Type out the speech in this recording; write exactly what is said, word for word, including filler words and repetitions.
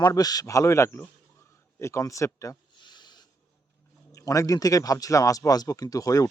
আমার বেশ ভালোই লাগলো এই কনসেপ্টটা। অনেক দিন থেকেই ভাবছিলাম আসবো আসবো, কিন্তু হয়ে।